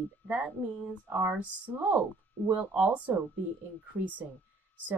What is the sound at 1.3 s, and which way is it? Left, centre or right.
A woman's voice, right.